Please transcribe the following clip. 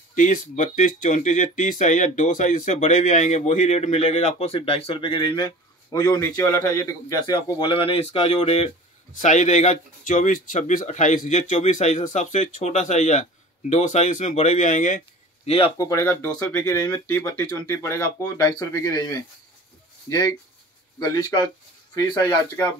30, 32, 34, ये 30 साइज है। दो साइज इससे बड़े भी आएंगे, वही रेट मिलेगा आपको सिर्फ 250 रुपये के रेंज में। और जो नीचे वाला था, ये जैसे आपको बोला मैंने, इसका जो रेट साइज रहेगा 24, 26, 28, ये 24 साइज है, सबसे छोटा साइज है। दो साइज इसमें बड़े भी आएंगे। ये आपको पड़ेगा 200 रुपये की रेंज में। 30, 32, 34 पड़ेगा आपको 250 रुपये की रेंज में। ये गर्लिश का फ्री साइज आ चुका है।